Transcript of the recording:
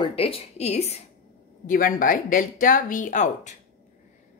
Voltage is given by delta V out.